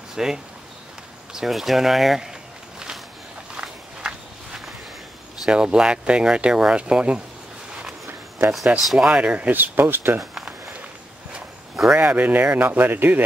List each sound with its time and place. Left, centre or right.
0.1 s speech: centre
3.6 s walk: centre
5.4 s speech: centre
8.7 s speech: centre
9.0 s speech: centre
11.3 s a sound: centre
12.0 s speech: right